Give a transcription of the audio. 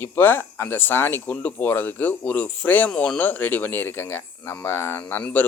இப்போ அந்த சாணி கொண்டு போகிறதுக்கு ஒரு ஃப்ரேம் ஒன்று ரெடி பண்ணியிருக்கேங்க. நம்ம நண்பர்.